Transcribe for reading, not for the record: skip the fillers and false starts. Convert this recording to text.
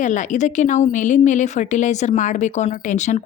ಅಲ್ಲ, ಇದಕ್ಕೆ ನಾವು ಮೇಲಿನ ಮೇಲೆ ಫರ್ಟಿಲೈಸರ್ ಮಾಡಬೇಕು ಅನ್ನೋ ಟೆನ್ಷನ್.